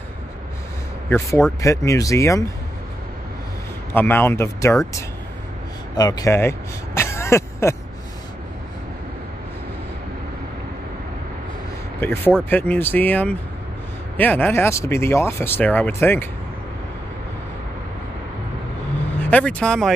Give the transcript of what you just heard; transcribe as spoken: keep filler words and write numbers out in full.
Your Fort Pitt Museum. A mound of dirt. Okay. But your Fort Pitt Museum, yeah, and that has to be the office there, I would think. Every time I